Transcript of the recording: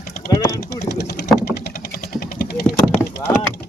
দাঁড়ান।